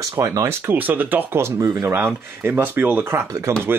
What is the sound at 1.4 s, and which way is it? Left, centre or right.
Speech, right.